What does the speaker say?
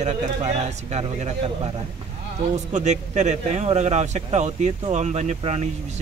कर पा रहा है, शिकार वगैरह कर पा रहा है, तो उसको देखते रहते हैं। और अगर आवश्यकता होती है तो हम वन्य प्राणी।